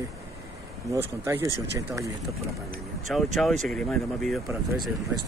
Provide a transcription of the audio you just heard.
Nuevos contagios y 80 fallecimientos por la pandemia. Chao, chao, y seguiremos haciendo más videos para ustedes el resto.